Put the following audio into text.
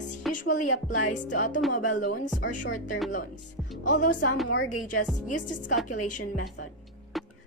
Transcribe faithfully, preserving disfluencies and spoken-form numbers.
Usually applies to automobile loans or short-term loans, although some mortgages use this calculation method.